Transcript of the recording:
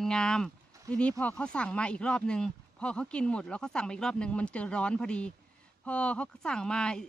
งาม ทีนี้พอเขาสั่งมาอีกรอบนึง พอเขากินหมดแล้วเขาสั่งมาอีกรอบนึงมันเจอร้อนพอดี พอเขาสั่งมา